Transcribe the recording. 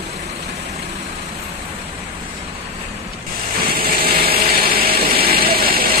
(no speech)